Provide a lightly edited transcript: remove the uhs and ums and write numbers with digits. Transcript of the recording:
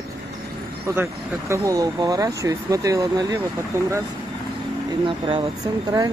Вот так как-то голову поворачиваю, смотрела налево, потом раз и направо. Центральный.